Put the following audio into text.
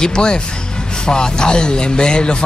Equipo es fatal en vez de los.